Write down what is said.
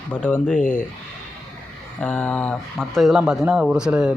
But வந்து மற்ற இதெல்லாம் பார்த்திங்கன்னா ஒரு சில.